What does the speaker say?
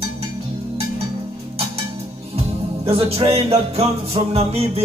There's a train that comes from Namibia.